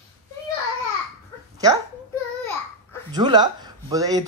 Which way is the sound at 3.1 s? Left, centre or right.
Centre.